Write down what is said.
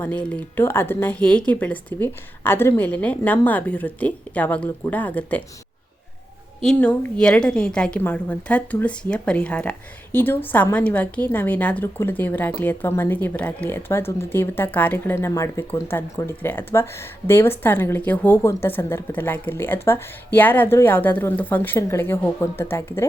ಮನೆಯಲ್ಲಿ ಇಟ್ಟು ಅದನ್ನು ಹೇಗೆ ಬೆಳೆಸ್ತೀವಿ ಅದರ ಮೇಲೇ ನಮ್ಮ ಅಭಿವೃದ್ಧಿ ಯಾವಾಗಲೂ ಕೂಡ ಆಗುತ್ತೆ. ಇನ್ನು ಎರಡನೆಯದಾಗಿ ಮಾಡುವಂಥ ತುಳಸಿಯ ಪರಿಹಾರ. ಇದು ಸಾಮಾನ್ಯವಾಗಿ ನಾವೇನಾದರೂ ಕುಲದೇವರಾಗಲಿ ಅಥವಾ ಮನೆ ದೇವರಾಗಲಿ ಅಥವಾ ಅದೊಂದು ದೇವತಾ ಕಾರ್ಯಗಳನ್ನು ಮಾಡಬೇಕು ಅಂತ ಅಂದ್ಕೊಂಡಿದ್ರೆ, ಅಥವಾ ದೇವಸ್ಥಾನಗಳಿಗೆ ಹೋಗುವಂಥ ಸಂದರ್ಭದಲ್ಲಾಗಿರಲಿ, ಅಥವಾ ಯಾರಾದರೂ ಯಾವುದಾದ್ರೂ ಒಂದು ಫಂಕ್ಷನ್ಗಳಿಗೆ ಹೋಗುವಂಥದ್ದಾಗಿದ್ದರೆ.